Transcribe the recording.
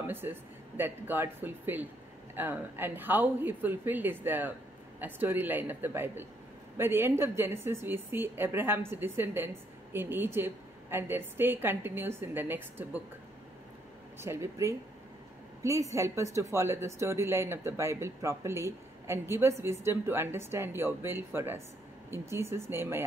Promises that God fulfilled, and how He fulfilled is the storyline of the Bible. By the end of Genesis, we see Abraham's descendants in Egypt, and their stay continues in the next book. Shall we pray? Please help us to follow the storyline of the Bible properly and give us wisdom to understand your will for us. In Jesus' name I